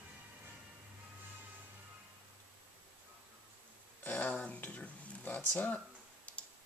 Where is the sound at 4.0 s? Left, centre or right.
Left.